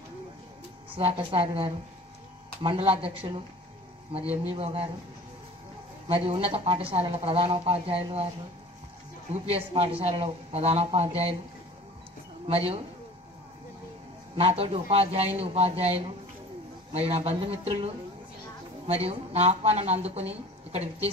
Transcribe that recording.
Sudhakar sir గారు, మండలాధ్యక్షులు మరియు MEO గారు, మరియు ఉన్నత పాఠశాలల ప్రధానోపాధ్యాయులు వారు, యూపీఎస్ పాఠశాలల ప్రధానోపాధ్యాయులు, మరియు నాతోటి ఉపాధ్యాయులు, మరియు నా బంధుమిత్రులు, మరియు నా ఆహ్వానాన్ని అందుకుని ఇక్కడ.